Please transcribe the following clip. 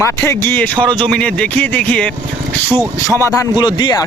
মাঠে গিয়ে সরজমিনে দেখিয়ে দেখিয়ে সমাধানগুলো দিয়ে।